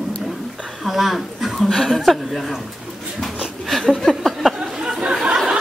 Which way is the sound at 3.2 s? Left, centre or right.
Centre.